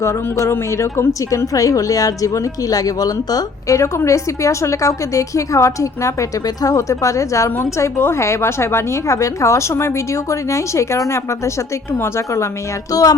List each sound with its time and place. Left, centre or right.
0.0 s a woman's voice: left
3.8 s a woman's voice: left
12.9 s speech: left